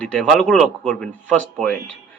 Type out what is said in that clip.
দিতে হয়। ভালো করে লক্ষ্য করবেন। First point.